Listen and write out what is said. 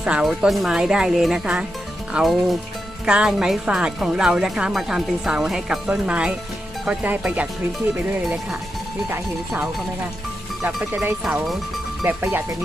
เสาต้นไม้ได้เลยนะคะ เอาก้านไม้ฝาดของเรานะคะ มาทำเป็นเสาให้กับต้นไม้ ก็ได้ประหยัดพื้นที่ไปด้วยเลยค่ะนี่ค่ะเห็นเสาเขาไหมคะเราก็จะได้เสาแบบประหยัดแบบนี้